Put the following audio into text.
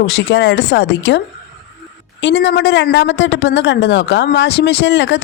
സൂക്ഷിക്കാനായിട്ട് സാധിക്കും. ഇനി നമ്മുടെ രണ്ടാമത്തെ ടിപ്പൊന്ന് കണ്ടു നോക്കാം. വാഷിംഗ് മെഷീനിലൊക്കെ